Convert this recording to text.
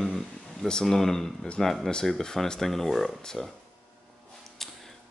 This aluminum is not necessarily the funnest thing in the world. So.